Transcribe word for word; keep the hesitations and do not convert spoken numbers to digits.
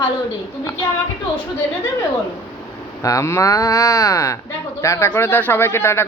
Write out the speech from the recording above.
ভালো নেই, তুমি কি আমাকে একটু ওষুধ এনে দেবে বলো? আম্মা, দেখো, টাটা করে দাও সবাইকে, টাটা।